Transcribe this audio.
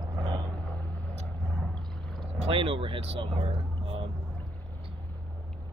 Plane overhead somewhere.